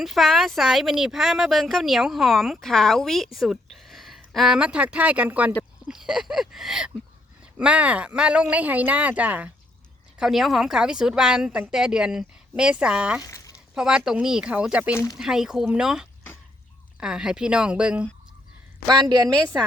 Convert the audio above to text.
ฟ้าใสวันนี้พามาเบิงข้าวเหนียวหอมขาววิสุทธิ์ มาทักทายกันก่อนจะ มาลงในไหหน้าจ้ะ ข้าวเหนียวหอมขาววิสุทธิ์วานตั้งแต่เดือนเมษาเพราะว่าตรงนี้เขาจะเป็นไฮคุมเนาะ ให้พี่น้องเบิง วานเดือนเมษา